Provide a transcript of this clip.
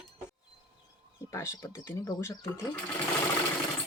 अशा पद्धतीने बघू शकतो इथे.